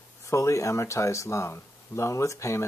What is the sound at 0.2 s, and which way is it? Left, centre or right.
Speech, left.